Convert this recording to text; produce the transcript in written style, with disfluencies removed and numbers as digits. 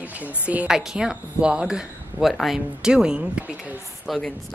You can see I can't vlog what I'm doing because Logan's